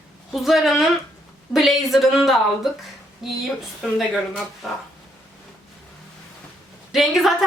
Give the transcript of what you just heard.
Bu Zara'nın blazer'ını da aldık. Giyeyim üstümde görün hatta. Rengi zaten